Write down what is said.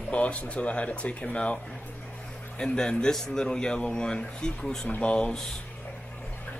Boss until I had to take him out. And then this little yellow one, he grew some balls.